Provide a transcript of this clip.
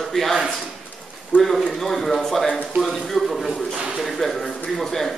Qui, anzi, quello che noi dobbiamo fare ancora di più è proprio questo, perché ripeto, nel primo tempo